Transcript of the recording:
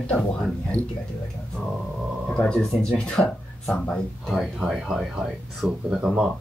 人はご飯2杯って書いてるだけなんですよ。180センチの人は3倍って。はいはいはいはい。そうか。だからまあ。